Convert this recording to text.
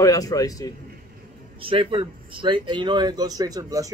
Ask for iced tea. Straight, and you know it goes straight to the bloodstream.